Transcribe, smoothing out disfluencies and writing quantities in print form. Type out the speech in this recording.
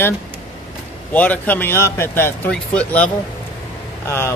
Water coming up at that 3-foot level.